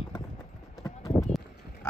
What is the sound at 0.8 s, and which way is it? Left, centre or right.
Clip-clop, centre.